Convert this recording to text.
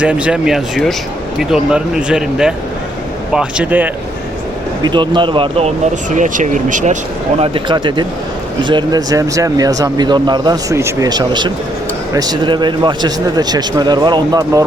Zemzem yazıyor bidonların üzerinde. Bahçede bidonlar vardı. Onları suya çevirmişler. Ona dikkat edin. Üzerinde zemzem yazan bidonlardan su içmeye çalışın. Mescid-i Nebevi'nin bahçesinde de çeşmeler var. Onlar normal.